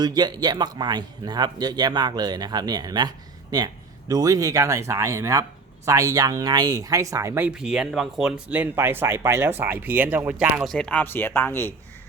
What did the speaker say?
เยอะแยะมากมายนะครับ เยอะแยะมากเลยนะครับเนี่ยเห็นไหมเนี่ยดูวิธีการใส่สายเห็นไหมครับ ใส่ยังไงให้สายไม่เพี้ยนบางคนเล่นไปใส่ไปแล้วสายเพี้ยนต้องไปจ้างเขา set up เสียตังค์อีก